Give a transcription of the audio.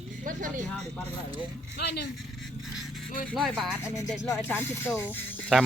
เบิดเท่านี้ 100 100 บาท อันนี้เด็ด 130 โต